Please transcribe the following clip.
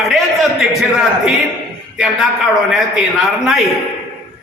गाडेच अध्यक्ष राहतील, त्यांना काढवण्यात येणार नाही.